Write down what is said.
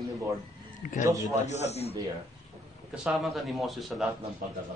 Ni Lord, "Joshua, you have been there. Kasama ka ni Moses sa lahat ng pagkakataon."